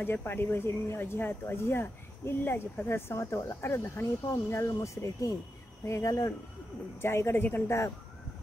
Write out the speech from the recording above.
পাড়ি বসে নিয়ে অজিহাত অজিহা লিল্লাহি ফাতার সামাত ওয়াল আরদ হানিফা মিনাল মুশরিকিন। হয়ে গেল জায়গাটা যেখানটা।